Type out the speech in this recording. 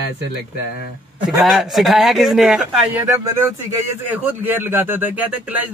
ऐसे लगता है। सिखाया सिखाया किसने है? ये तो मैंने सीखा, ये खुद गियर लगाता था, कहते क्लच।